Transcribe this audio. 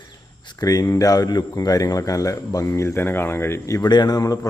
സ്ക്രീനിന്റെ ആ ഒരു ലുക്കും കാര്യങ്ങളൊക്കെ നല്ല ഭംഗിയിൽ തന്നെ കാണാൻ കഴിയും. ഇവിടെയാണ് നമ്മൾ.